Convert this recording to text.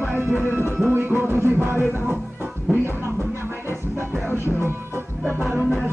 Vai ter um encontro de paredão e a novinha vai descendo até o chão. Prepara o.